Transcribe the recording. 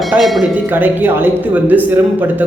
கட்டாயப்படுத்தி கடைக்கு அழைத்து வந்து சிரமப்படுத்த.